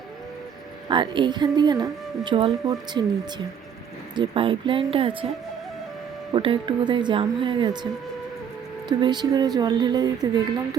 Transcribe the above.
আর এইখান থেকে না জল পড়ছে নিচে, যে পাইপ লাইনটা আছে ওটা একটু বোধহয় জাম হয়ে গেছে। তো বেশি করে জল ঢেলে দিতে দেখলাম তো।